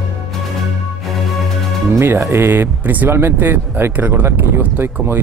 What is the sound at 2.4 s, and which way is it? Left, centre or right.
Speech, right.